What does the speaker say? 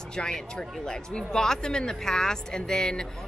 Giant turkey legs. We've bought them in the past and then